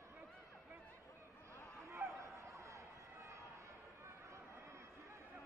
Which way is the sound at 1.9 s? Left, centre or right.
Right.